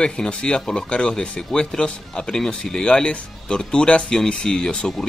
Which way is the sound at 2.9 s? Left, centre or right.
Left.